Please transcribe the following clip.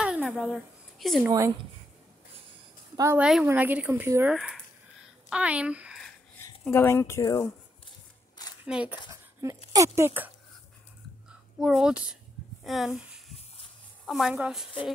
That is my brother. He's annoying. By the way, when I get a computer, I'm going to make an epic world and a Minecraft.